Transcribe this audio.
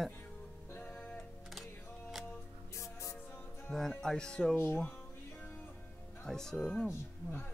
Then ISO.